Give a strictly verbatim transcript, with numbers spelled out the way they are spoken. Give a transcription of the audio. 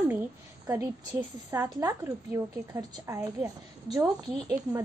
में करीब छः से सात लाख रुपयों के खर्च आएगा, जो कि एक।